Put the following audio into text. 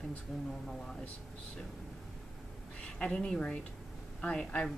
Things will normalize soon. At any rate, I